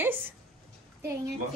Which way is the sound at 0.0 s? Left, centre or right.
Centre.